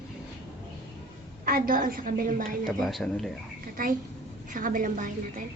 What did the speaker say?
Ah, doon sa kabilang bahay natin. Tabasan ulit. Oh. Tatay, sa kabilang bahay natin.